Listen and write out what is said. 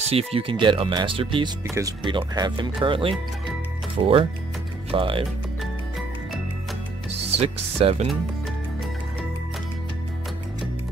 See if you can get a masterpiece, because we don't have him currently. 4, 5, 6, 7.